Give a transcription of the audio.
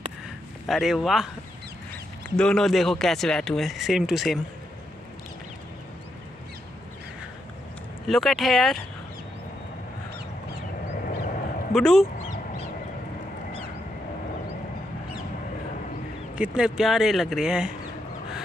अरे वाह, दोनों देखो कैसे बैठे हुए हैं, same to same. Look at here Budu, कितने प्यारे लग रहे हैं।